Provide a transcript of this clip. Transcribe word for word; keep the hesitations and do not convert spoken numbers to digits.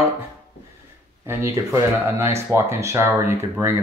And you could put in a, a nice walk-in shower. You could bring it.